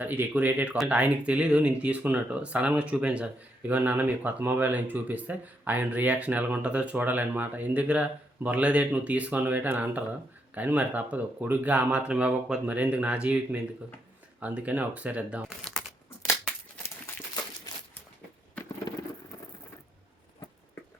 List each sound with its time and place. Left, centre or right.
0.0 s speech: right
15.4 s shuffling cards: centre